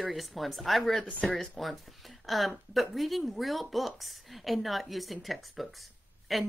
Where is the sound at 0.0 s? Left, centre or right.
Centre.